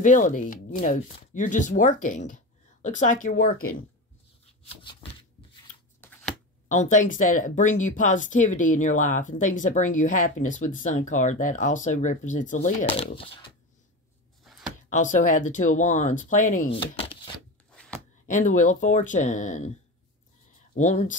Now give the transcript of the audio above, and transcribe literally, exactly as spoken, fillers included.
Ability, you know, you're just working. Looks like you're working on things that bring you positivity in your life and things that bring you happiness with the Sun card. That also represents a Leo. Also have the Two of Wands, planning, and the Wheel of Fortune. Wanting